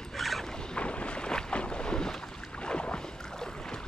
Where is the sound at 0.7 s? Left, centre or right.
Left.